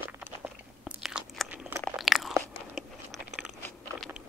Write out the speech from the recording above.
(no speech)